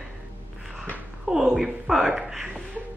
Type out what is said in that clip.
Holy fuck.